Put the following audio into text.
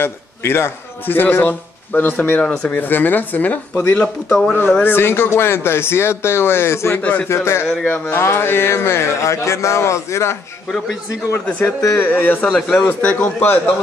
Mira, sí se mira. ¿Qué son? Bueno, no se mira, no se mira. ¿Se mira? ¿Se mira? Pues di la puta hora, la verga. 5:47, güey. 5:47, la verga, me da AM. Aquí andamos, mira. Puro pinche 5:47, ya está la clave usted, compa. Estamos.